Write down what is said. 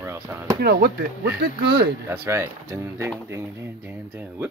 Else, huh? You know, whip it. Whip it good. That's right. Ding, ding, ding, ding, ding, ding. Whip.